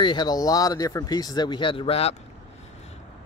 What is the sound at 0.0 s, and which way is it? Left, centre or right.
Speech, centre.